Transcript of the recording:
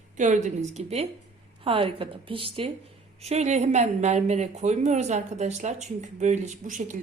Gördüğünüz gibi harika da pişti. Şöyle hemen mermere koymuyoruz arkadaşlar. Çünkü böyle bu şekilde.